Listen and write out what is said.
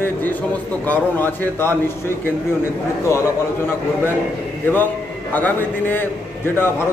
যে সমস্ত কারণ আছে তা নিশ্চয়ই কেন্দ্রীয় নেতৃত্ব আলাপ আলোচনা করবেন এবং আগামী দিনে যেটা ভারত।